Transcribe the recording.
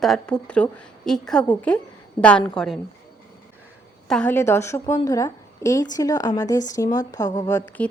তার পুত্র ইক্ষ্বাকুকে দান করেন। তাহলে দর্শক বন্ধুরা, এই ছিল আমাদের শ্রীমদ্ ভগবদ্গীতা।